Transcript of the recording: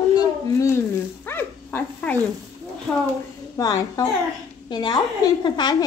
Mini. Ai, quase caiu. Vai, então, ele é autista, tá, gente?